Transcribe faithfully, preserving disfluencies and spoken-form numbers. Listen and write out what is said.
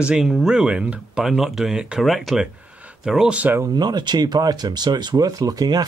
Ruined by not doing it correctly. They're also not a cheap item, so it's worth looking after.